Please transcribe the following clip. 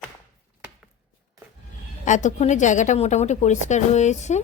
এতক্ষণে জায়গাটা মোটামুটি পরিষ্কার রয়েছে।